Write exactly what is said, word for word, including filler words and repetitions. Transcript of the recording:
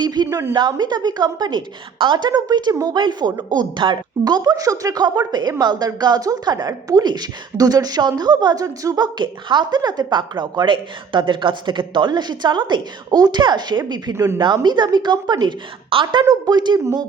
বিভিন্ন নামি দামি কোম্পানির আটানব্বইটি মোবাইল ফোন উদ্ধার। গোপন সূত্রে খবর পেয়ে মালদার গাজোল থানার পুলিশ দুজন সন্দেহভাজন যুবককে হাতে নাতে পাকড়াও করে। তাদের কাছ থেকে তল্লাশি চালাতেই উঠে আসে বিভিন্ন নামি দামি কোম্পানির আটানব্বইটি।